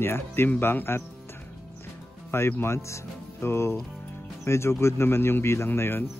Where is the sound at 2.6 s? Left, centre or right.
Left.